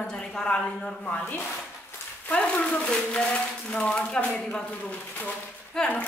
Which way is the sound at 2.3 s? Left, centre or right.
Centre.